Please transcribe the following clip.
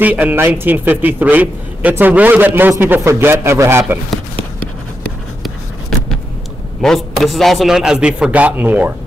And 1953. It's a war that most people forget ever happened. This is also known as the Forgotten War.